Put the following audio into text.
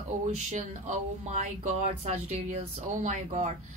Ocean. Oh my God, Sagittarius. Oh my God.